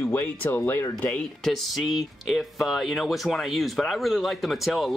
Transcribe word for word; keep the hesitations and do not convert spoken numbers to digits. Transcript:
Wait till a later date to see if, uh, you know, which one I use. But I really like the Mattel.